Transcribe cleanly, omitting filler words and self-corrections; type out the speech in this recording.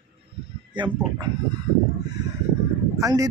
Yan po. Andito.